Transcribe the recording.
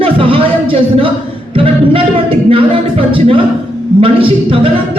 సహాయం చేసిన, తనకున్నటువంటి జ్ఞానాన్ని పంచిన మనిషి తదనంతరం.